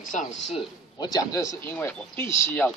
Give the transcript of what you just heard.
上是我讲这是因为我必须要。